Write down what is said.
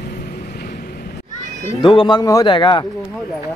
दो मग में हो जाएगा। हो जाएगा।